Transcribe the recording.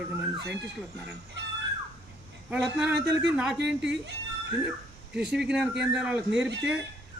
మంది సైంటిస్టులు వస్తున్నారండి. వాళ్ళు వస్తున్నారంటే నాకేంటి, కృషి విజ్ఞాన కేంద్రాలు వాళ్ళకి నేర్పితే.